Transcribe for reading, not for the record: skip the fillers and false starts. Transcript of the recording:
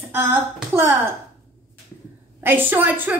Of Club. A short trip.